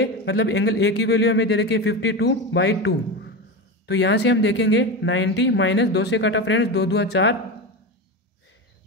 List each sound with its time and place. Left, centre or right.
0.0 s speech: left